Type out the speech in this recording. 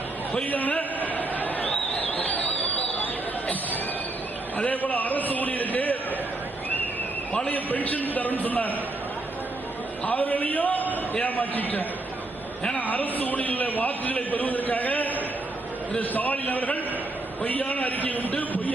பொய் தானே? அதே போல அரசு ஊழியருக்கு பழைய பென்ஷன் தரேன்னு சொன்னார், அவர்களையும் ஏமாற்றிட்டார். ஏன்னா அரசு ஊழியர்களை வாக்குகளை பெறுவதற்காக திரு ஸ்டாலின் அவர்கள் பொய்யான அறிக்கை விட்டு பொய்.